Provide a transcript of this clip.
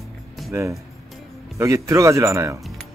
네, 여기 들어가질 않아요.